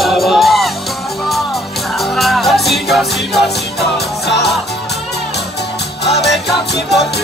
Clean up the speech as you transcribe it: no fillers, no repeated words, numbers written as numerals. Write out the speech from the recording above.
Va. Comme ci, comme ci, comme ci, comme ça. Avec un petit peu.